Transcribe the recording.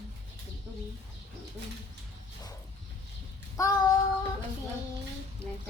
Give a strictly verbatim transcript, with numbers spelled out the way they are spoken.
Tung tung. Cô. Vâng, vâng. Này.